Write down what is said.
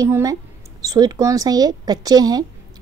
हूँ मैं। Sweet corns हैं, ये कच्चे हैं।